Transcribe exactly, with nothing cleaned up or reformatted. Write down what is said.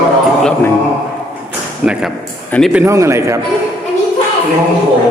อีกรอบหนึ่ง นะครับ อันนี้เป็นห้องอะไรครับ อันนี้แค่ ห้องโถ